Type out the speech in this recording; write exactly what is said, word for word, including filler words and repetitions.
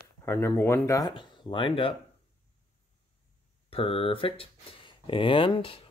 Our number one dot lined up. Perfect. And